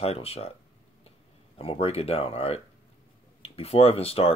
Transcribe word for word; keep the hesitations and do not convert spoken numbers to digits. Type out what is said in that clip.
Title shot. I'm gonna break it down, all right? Before I even start,